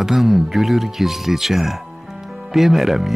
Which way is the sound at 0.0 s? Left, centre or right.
Centre.